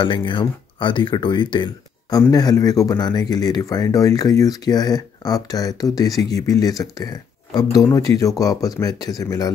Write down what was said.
डालेंगे हम आधी कटोरी तेल। हमने हलवे को बनाने के लिए रिफाइंड ऑयल का यूज़ किया है, आप चाहे तो देसी घी भी ले सकते हैं। अब दोनों चीज़ों को आपस में अच्छे से मिला।